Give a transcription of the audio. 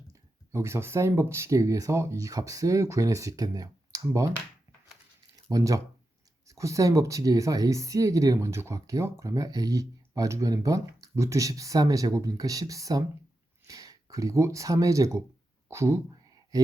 여기서 사인 법칙에 의해서 이 값을 구해낼 수 있겠네요. 한번 먼저 코사인 법칙에 의해서 AC의 길이를 먼저 구할게요. 그러면 A 마주보는 번 루트 13의 제곱이니까 13, 그리고 3의 제곱 9,